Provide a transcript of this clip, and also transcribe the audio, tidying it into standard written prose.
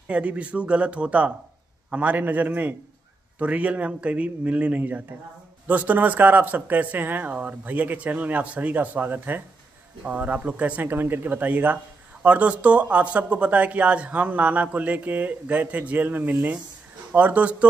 यदि विशु गलत होता हमारे नज़र में तो रियल में हम कभी मिलने नहीं जाते। दोस्तों नमस्कार, आप सब कैसे हैं? और भैया के चैनल में आप सभी का स्वागत है। और आप लोग कैसे हैं कमेंट करके बताइएगा। और दोस्तों आप सबको पता है कि आज हम नाना को लेके गए थे जेल में मिलने। और दोस्तों।